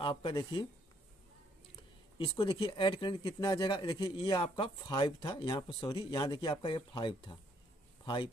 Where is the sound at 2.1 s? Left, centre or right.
Left.